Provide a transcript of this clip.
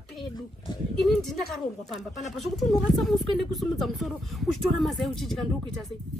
Pedu. Ini ndini ndakaroorwa pamba panapa, zvokuti unorasa muswe nekusimudza musoro uchitora mazai uchidya, ndokuita sei?